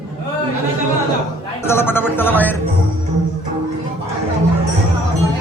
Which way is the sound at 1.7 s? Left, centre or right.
Centre.